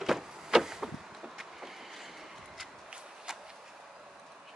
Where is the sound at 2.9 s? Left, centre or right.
Centre.